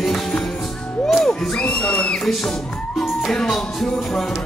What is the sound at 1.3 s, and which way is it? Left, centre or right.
Music, centre.